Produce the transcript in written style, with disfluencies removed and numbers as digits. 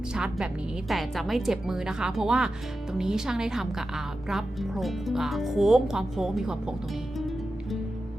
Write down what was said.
ชัดแบบนี้แต่จะไม่เจ็บมือนะคะ เพราะว่าตรงนี้ช่างได้ทำกับรับ โค้งความโค้งมีความโค้งตรงนี้